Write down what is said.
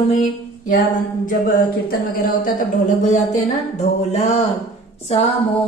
में या जब कीर्तन वगैरह होता है तब ढोलक बजाते हैं ना, ढोलक।